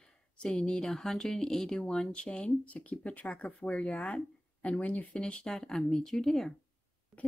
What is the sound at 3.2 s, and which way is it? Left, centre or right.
Speech, centre.